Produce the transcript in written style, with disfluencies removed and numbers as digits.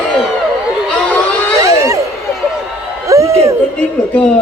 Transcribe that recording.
อ้ายพี่เก่งก็นิ่งเหลือเกิ